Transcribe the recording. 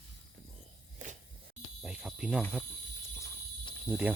ไปครับพี่น้องครับ ดูเดียง